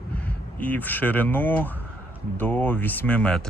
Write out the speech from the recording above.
І в ширину до 8 метрів.